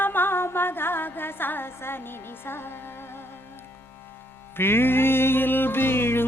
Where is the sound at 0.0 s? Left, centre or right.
Left.